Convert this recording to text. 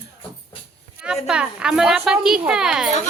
আপা, আমার আপা কি খায়?